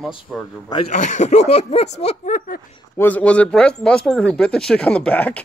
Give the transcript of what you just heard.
Musburger. I don't like Brent Musburger. Was it Brent Musburger who bit the chick on the back?